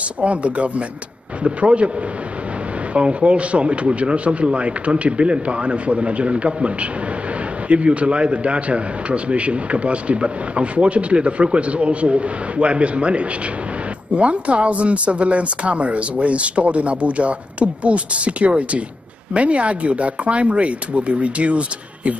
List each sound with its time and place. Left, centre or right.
0.2 s a man's voice: right
2.9 s a man's voice: right